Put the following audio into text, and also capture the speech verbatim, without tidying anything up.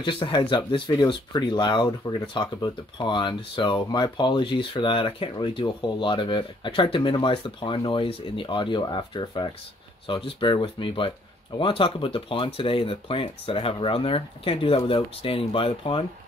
Just a heads up, this video is pretty loud. We're gonna talk about the pond, so my apologies for that. I can't really do a whole lot of it. I tried to minimize the pond noise in the audio After Effects, so just bear with me, but I wanna talk about the pond today and the plants that I have around there. I can't do that without standing by the pond.